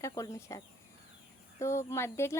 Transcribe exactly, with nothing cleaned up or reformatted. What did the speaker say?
কলমি শাক। তো দেখলাম।